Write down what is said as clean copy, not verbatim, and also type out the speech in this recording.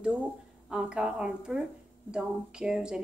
Dos encore un peu. Donc, vous allez